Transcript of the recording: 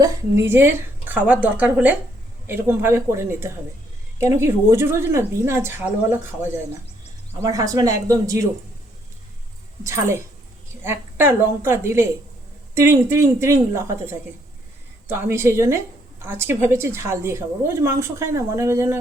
নিজের খাবার দরকার হলে এরকমভাবে করে নিতে হবে, কেন কি রোজ রোজ না বিনা ঝালওয়ালা খাওয়া যায় না। আমার হাজব্যান্ড একদম জিরো ঝালে, একটা লঙ্কা দিলে তিরিং তিরিং তিরিং লাফাতে থাকে। তো আমি সেই জন্যে আজকে ভেবেছি ঝাল দিয়ে খাবো। রোজ মাংস খাই না, মনে হয় যেন।